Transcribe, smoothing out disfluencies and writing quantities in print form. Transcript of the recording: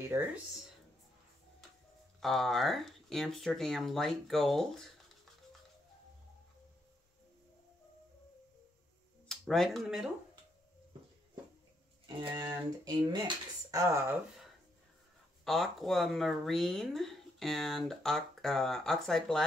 Are Amsterdam Light Gold right in the middle, and a mix of aquamarine and oxide black.